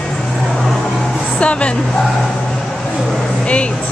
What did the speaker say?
7, 8.